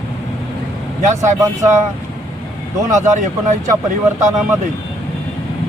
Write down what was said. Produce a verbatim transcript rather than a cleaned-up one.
या साहेबांचा दोन हजार एकोणावीसच्या परिवर्तनामध्ये.